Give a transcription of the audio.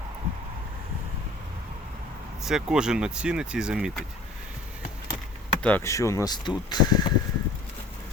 Це кожен оцінить і замітить. Так, що у нас тут?